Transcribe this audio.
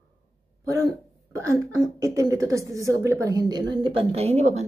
Parang ang itim dito, tapos dito sa kabila parang hindi, ano, hindi pantay, hindi ba pantay?